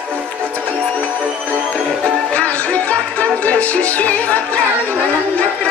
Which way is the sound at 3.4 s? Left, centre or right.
Left.